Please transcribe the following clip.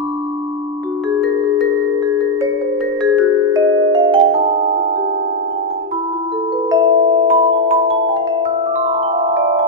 (no speech)